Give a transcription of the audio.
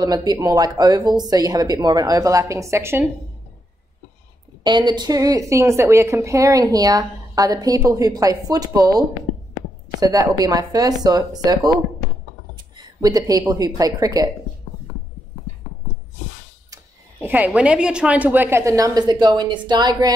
Them a bit more like ovals, so you have a bit more of an overlapping section. And the two things that we are comparing here are the people who play football, so that will be my first circle, with the people who play cricket. Okay, whenever you're trying to work out the numbers that go in this diagram,